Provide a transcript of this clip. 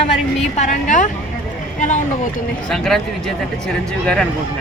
మరి మీ పరంగా ఎలా ఉండబోతుంది? సంక్రాంతి విజేత అంటే చిరంజీవి గారు అనుకుంటున్నాను.